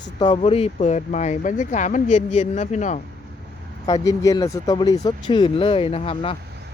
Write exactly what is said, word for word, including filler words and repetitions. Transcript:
สตรอเบอรี่เปิดใหม่ บรรยากาศมันเย็นๆนะพี่น้อง ค่ะเย็นๆแล้วสตรอเบอรี่สดชื่นเลยนะครับเนาะ